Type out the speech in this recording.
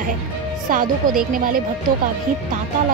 है। साधु को देखने वाले भक्तों का भी तांता।